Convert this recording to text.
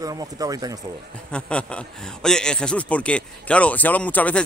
Que nos hemos quitado 20 años todos. Oye, Jesús, porque, claro, se habla muchas veces.